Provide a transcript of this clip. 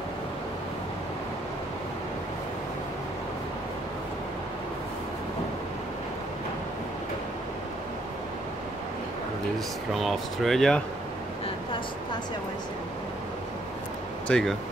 This is from Australia. 他写我写。这个。